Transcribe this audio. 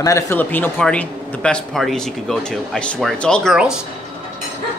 I'm at a Filipino party, the best parties you could go to, I swear. It's all girls.